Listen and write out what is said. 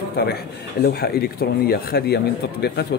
تقترح لوحة إلكترونية خالية من التطبيقات.